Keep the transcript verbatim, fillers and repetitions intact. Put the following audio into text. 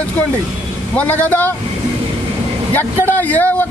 తెచ్చుకోండి. మొన్న కదా ఎక్కడ ఏ ఒక్క